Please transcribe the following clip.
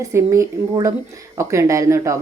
Swimming പൂളും ഒക്കെ ഉണ്ടായിരുന്നു കേട്ടോ.